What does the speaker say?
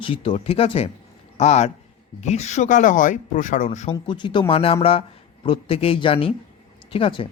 ঠিক আছে? আর গ্রীষ্মকালে হয় প্রসারণ। সংকুচিত মানে আমরা প্রত্যেকেই জানি, ঠিক আছে?